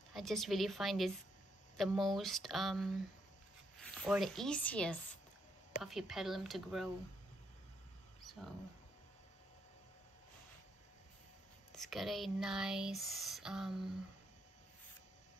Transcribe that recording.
I just really find this the most or the easiest Paphiopedilum to grow. So it's got a nice